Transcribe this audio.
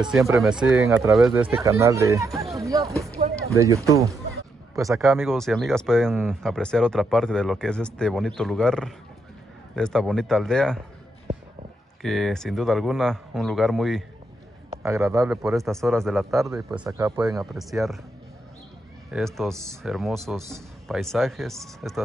Siempre me siguen a través de este canal de YouTube. Pues acá, amigos y amigas, pueden apreciar otra parte de lo que es este bonito lugar, de esta bonita aldea, que sin duda alguna un lugar muy agradable por estas horas de la tarde. Pues acá pueden apreciar estos hermosos paisajes, estas